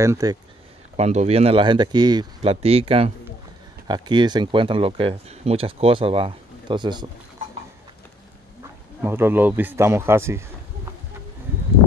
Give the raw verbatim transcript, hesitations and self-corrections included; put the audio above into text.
Gente, cuando viene la gente aquí, platican, aquí se encuentran lo que muchas cosas, va. Entonces nosotros los visitamos casi.